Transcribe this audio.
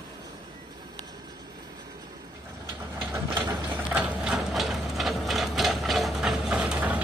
(no speech)